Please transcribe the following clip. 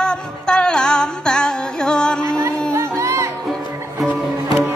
Tơlăm tơ yun.